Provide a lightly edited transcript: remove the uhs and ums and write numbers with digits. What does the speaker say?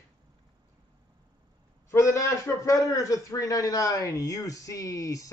For the Nashville Predators at 399, Juuse.